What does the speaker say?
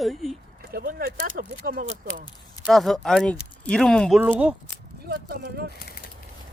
저번 날 따서 못 까먹었어. 따서 아니 이름은 모르고? 이왔다면은.